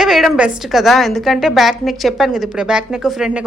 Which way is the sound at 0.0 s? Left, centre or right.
Centre.